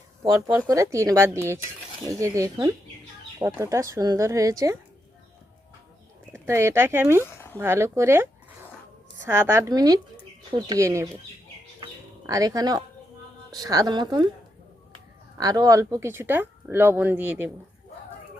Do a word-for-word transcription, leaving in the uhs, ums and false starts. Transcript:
পরপর করে তিনবার দিয়েছি। এই যে দেখুন কতটা সুন্দর হয়েছে। তো এটাকে আমি ভালো করে সাত আট মিনিট ফুটিয়ে নেব। আর এখানে স্বাদ মতন আরও অল্প কিছুটা লবণ দিয়ে দেব।